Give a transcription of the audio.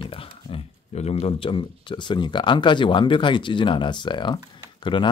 예, 요 정도는 쪘으니까 안까지 완벽하게 찌진 않았어요. 그러나.